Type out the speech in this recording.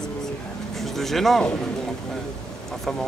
Quelque chose de gênant. Mais bon, après, ma femme.